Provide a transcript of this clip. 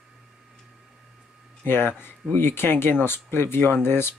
Yeah, you can't get no split view on this.